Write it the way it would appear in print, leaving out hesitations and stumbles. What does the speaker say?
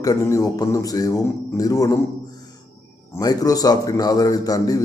கணினி ஒப்பந்தம் செய்யவும் நிறுவனம் மைக்ரோசாப்டின் ஆதரவைத் தாண்டி.